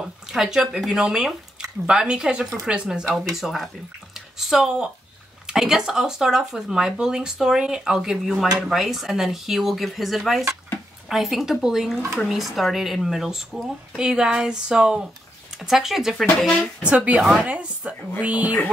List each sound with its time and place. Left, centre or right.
0.0 s speech: centre
3.3 s speech: centre
16.8 s speech: right